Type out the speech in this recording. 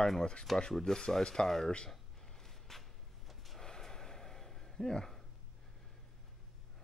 With, especially with this size tires. Yeah.